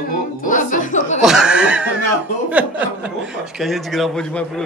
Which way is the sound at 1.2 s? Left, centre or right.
Centre.